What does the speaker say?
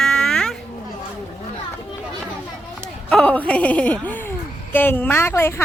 โอเค เก่งมากเลยค่ะ